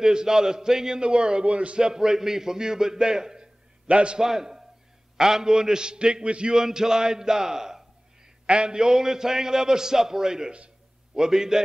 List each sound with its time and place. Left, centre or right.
0.0 s a man's voice: centre
1.8 s a man's voice: centre
4.2 s a man's voice: centre
6.5 s a man's voice: centre
8.5 s a man's voice: right